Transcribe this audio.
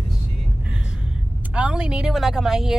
I only need it when I come out here.